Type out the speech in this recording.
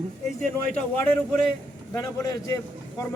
এই যে 9টা ওয়ার্ডের উপরে বেনাপোলের যে।